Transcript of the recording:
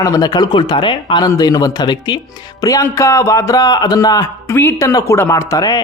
ಪ್ರಾಣವನ್ನು ಕಳ್ಕೊಳ್ತಾರೆ ಆನಂದ್ ಎನ್ನುವಂಥ ವ್ಯಕ್ತಿ. ಪ್ರಿಯಾಂಕಾ ವಾದ್ರಾ ಅದನ್ನ ಟ್ವೀಟ್ ಅನ್ನು ಕೂಡ ಮಾಡ್ತಾರೆ.